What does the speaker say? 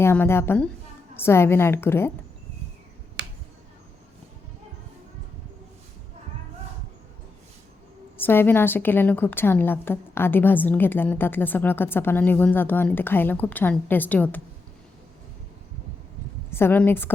यामध्ये आपण soybean add करूयात. सोयाबीन असे केल्याने खूप छान लागतात. आधी भाजून घेतल्याने त्यातलं सगळं कच्चापणा निघून जातो आणि ते खायला खूप छान टेस्टी होतं. सगळं मिक्स.